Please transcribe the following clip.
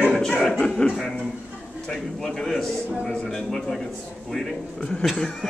The check and take a look at this. Does it look like it's bleeding?